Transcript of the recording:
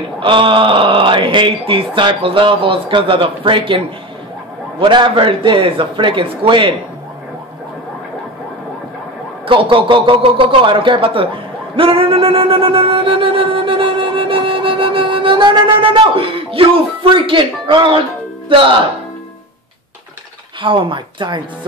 Oh, I hate these type of levels because of the freaking whatever it is, a freaking squid. Go, go, go, go, go, go, go. I don't care about the... No, no, no, no, no, no, no, no, no, no, no, no, no, no, no, no, no, no, no, no, no, no, no, no! You freaking... How am I dying so